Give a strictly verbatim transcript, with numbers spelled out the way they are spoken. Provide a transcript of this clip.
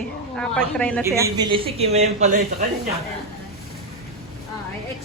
Nakapag-try na siya. Ibibili si Kim yung pala sa kanya. Ah, ay.